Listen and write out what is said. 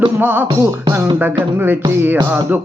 మాకు అండగా నిలిచి ఆదు.